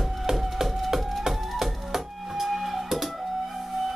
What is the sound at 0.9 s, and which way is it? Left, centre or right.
Music, centre.